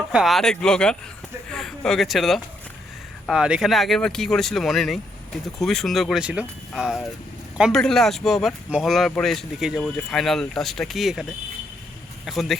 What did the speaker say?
আরেক ব্লগার, ওকে ছেড়ে দাও। আর এখানে আগের বার কী করেছিল মনে নেই, কিন্তু খুবই সুন্দর করেছিল। আর কমপ্লিট হলে আসবো আবার, মহলার পরে এসে দেখিয়ে যাবো যে ফাইনাল টাচটা কী এখানে। এখন দেখে।